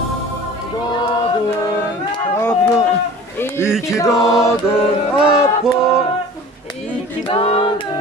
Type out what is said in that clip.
Doğdun Abla. İyi ki doğdun Apo. İyi ki doğdun.